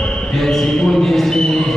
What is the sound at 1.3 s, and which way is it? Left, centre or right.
Music, centre.